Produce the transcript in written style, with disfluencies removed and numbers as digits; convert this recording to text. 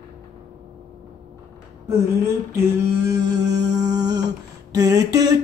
Do. Do.